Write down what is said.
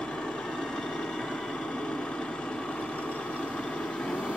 (no speech)